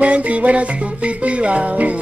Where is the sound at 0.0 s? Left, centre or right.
Right.